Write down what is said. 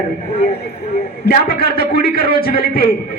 జ్ఞాపకార్థ కూడిక రోజు వెళితే.